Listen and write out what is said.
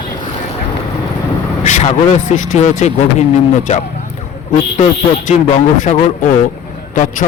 সাগরের সৃষ্টি হয়েছে গভীর নিম্নচাপ। উত্তর পশ্চিম বঙ্গোপসাগর ও তৎসংলগ্ন।